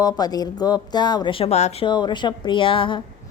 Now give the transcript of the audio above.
గోపతిర్గోప్తా వృషభాక్షో వృషప్రియా.